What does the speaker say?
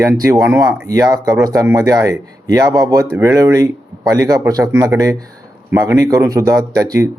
यांची वानवा या कब्रस्तानमध्ये आहे. याबाबत वेळोवेळी पालिका प्रशासनाकडे मागणी करूनसुद्धा त्याची.